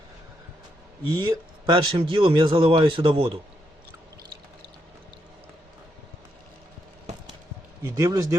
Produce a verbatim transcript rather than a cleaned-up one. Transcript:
І першим ділом я заливаю сюди воду. І дивлюсь, дивлюсь.